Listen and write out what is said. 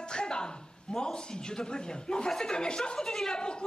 Très mal. Moi aussi, je te préviens. Mais enfin, c'est très méchant ce que tu dis là, pourquoi?